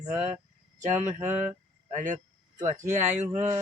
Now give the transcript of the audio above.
હ ચમ હ અને ચોથી આવ્યું હ.